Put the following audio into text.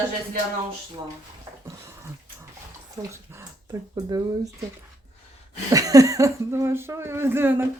Даже если она ушла. Саша так подивився. Думаю, що я на